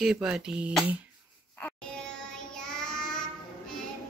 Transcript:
Okay, buddy.